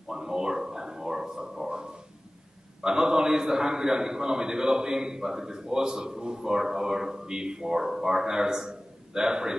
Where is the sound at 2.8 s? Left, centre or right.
Centre.